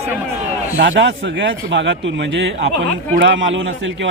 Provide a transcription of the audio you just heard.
दादा, सगळ्याच भागातून, म्हणजे आपण कुडाळ मालवण असेल किंवा